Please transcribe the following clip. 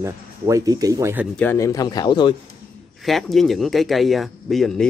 Quay kỹ kỹ ngoại hình cho anh em tham khảo thôi. Khác với những cái cây Pioneer.